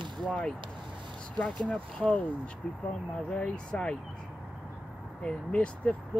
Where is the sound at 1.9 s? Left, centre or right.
Centre.